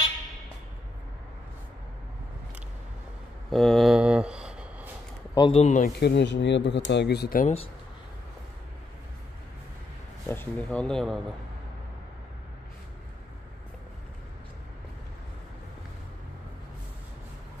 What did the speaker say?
Oldindan ko'rinishini yana bir qator ko'rsatamiz. Mana shunday holda yonadi.